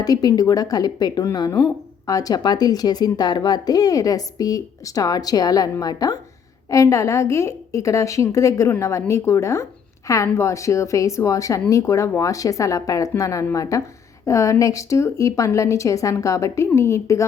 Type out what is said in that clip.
చపాతీ పిండి కూడా కలిపి పెట్టున్నాను. ఆ చపాతీలు చేసిన తర్వాతే రెసిపీ స్టార్ట్ చేయాలన్నమాట. అండ్ అలాగే ఇక్కడ షింక్ దగ్గర ఉన్నవన్నీ కూడా hand wash, face wash అన్నీ కూడా వాష్ చేసి అలా పెడుతున్నాను అనమాట. నెక్స్ట్ ఈ పనులన్నీ చేశాను కాబట్టి నీట్గా.